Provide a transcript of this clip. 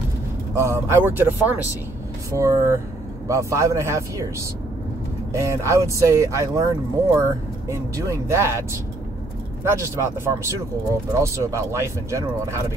I worked at a pharmacy for about 5.5 years. And I would say I learned more in doing that, not just about the pharmaceutical world, but also about life in general and how to be